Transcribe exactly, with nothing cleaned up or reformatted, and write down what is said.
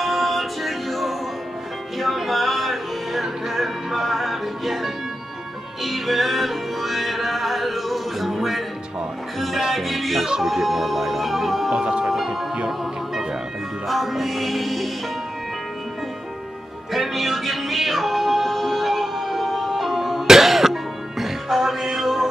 To you, you're my end and my beginning. Even when I lose, I'm winning. Talk. Can you stand here so we get more light on you? Oh, that's right. Okay. You're okay. Perfect. Yeah. I will do that. Of me, and you give me all of you.